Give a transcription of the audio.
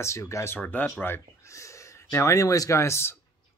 Yes, you guys heard that right. Now, anyways, guys,